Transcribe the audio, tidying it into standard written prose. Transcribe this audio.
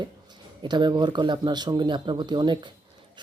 এটা ব্যবহার করলে আপনার সঙ্গিনী আপনার প্রতি অনেক।